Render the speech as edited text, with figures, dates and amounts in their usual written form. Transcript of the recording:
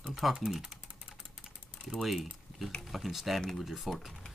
Don't talk to me. Get away. You fucking stab me with your fork.